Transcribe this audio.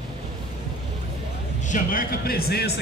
Já marca presença.